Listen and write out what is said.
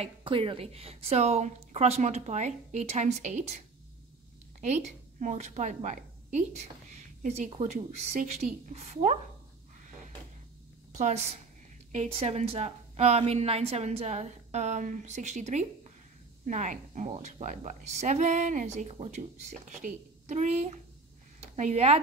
Clearly. So cross multiply 8 times 8. 8 multiplied by 8 is equal to 64 plus 8 sevens, 9 sevens, 63. 9 multiplied by 7 is equal to 63. Now you add